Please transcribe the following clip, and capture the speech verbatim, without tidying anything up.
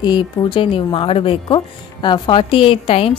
ಈ ಪೂಜೆ ನೀವು ಮಾಡಬೇಕು. Forty eight times.